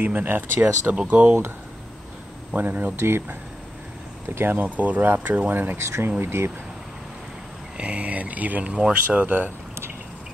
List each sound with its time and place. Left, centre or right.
0.0 s speech: right
2.5 s speech: right
3.0 s speech: right
4.4 s speech: right
5.8 s speech: right
6.0 s speech: right
7.7 s speech: right